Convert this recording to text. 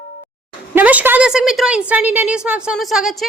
નમસ્કાર દર્શક મિત્રો, ઇન્સ્ટન્ટ ઇન્ડિયા ન્યૂઝમાં આપ સૌનું સ્વાગત છે.